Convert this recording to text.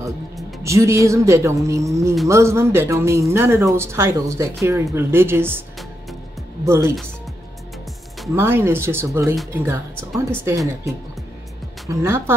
Judaism. That don't mean Muslim. That don't mean none of those titles that carry religious beliefs. Mine is just a belief in God. So understand that, people. I'm not